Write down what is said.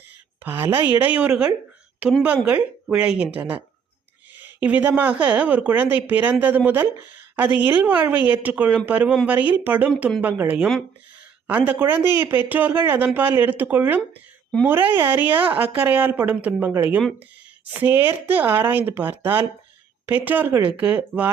பல இடையூறுகள், துன்பங்கள் விளைகின்றன. இவ்விதமாக ஒரு குழந்தை பிறந்தது முதல் அது இல்வாழ்வை ஏற்றுக்கொள்ளும் பருவம் வரையில் படும் துன்பங்களையும், அந்த குழந்தையை பெற்றோர்கள் அதன்பால் எடுத்துக்கொள்ளும் முறை அறியா அக்கறையால் படும் துன்பங்களையும் சேர்த்து ஆராய்ந்து பார்த்தால் பெற்றோர்களுக்கு